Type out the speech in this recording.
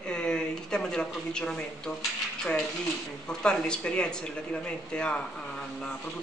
Il tema dell'approvvigionamento, cioè di portare le esperienze relativamente alla produzione.